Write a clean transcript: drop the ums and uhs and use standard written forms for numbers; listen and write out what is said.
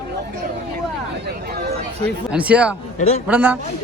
അൻസിയ, ഇവിടെ എന്നാ?